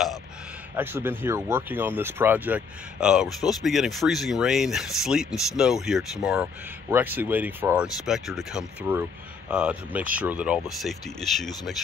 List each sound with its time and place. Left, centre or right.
0.7 s speech: centre